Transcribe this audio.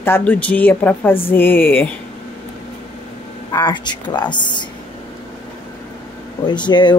Tá do dia para fazer arte classe. Hoje é